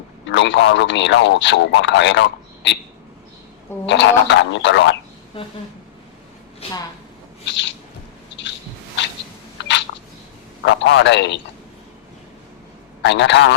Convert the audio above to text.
หลวงพ่อรูปนี้เราสู่บ่ถอยเราติด โอ้ สถานการณ์อยู่ตลอด ค่ะ ก็พ่อได้ให้แนวทาง